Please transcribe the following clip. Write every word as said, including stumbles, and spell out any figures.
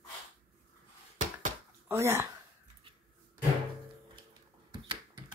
Oh yeah.